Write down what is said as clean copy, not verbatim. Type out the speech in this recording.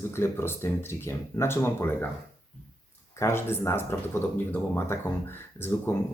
Niezwykle prostym trikiem. Na czym on polega? Każdy z nas prawdopodobnie w domu ma taką zwykłą